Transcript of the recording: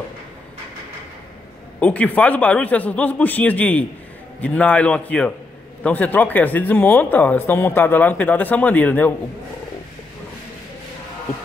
O que faz o barulho são essas duas buchinhas de nylon aqui, ó. Então você troca elas, você desmonta, ó, elas estão montadas lá no pedal dessa maneira, né? O